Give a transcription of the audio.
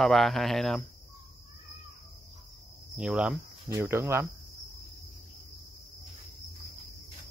33225. Nhiều lắm, nhiều trứng lắm.